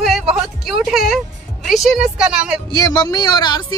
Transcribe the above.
है, बहुत क्यूट है, वृषिन उसका नाम है। ये मम्मी और आरसी।